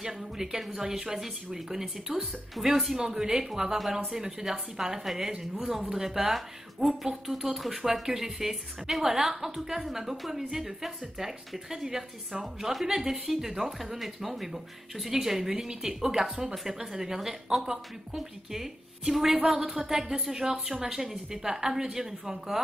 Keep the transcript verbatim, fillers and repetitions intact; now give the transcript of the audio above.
Dire vous lesquels vous auriez choisi si vous les connaissez tous. Vous pouvez aussi m'engueuler pour avoir balancé Monsieur Darcy par la falaise, je ne vous en voudrais pas, ou pour tout autre choix que j'ai fait, ce serait... Mais voilà, en tout cas ça m'a beaucoup amusé de faire ce tag, c'était très divertissant. J'aurais pu mettre des filles dedans très honnêtement, mais bon, je me suis dit que j'allais me limiter aux garçons parce qu'après ça deviendrait encore plus compliqué. Si vous voulez voir d'autres tags de ce genre sur ma chaîne, n'hésitez pas à me le dire une fois encore.